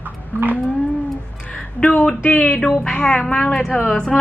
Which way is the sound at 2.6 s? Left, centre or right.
Centre.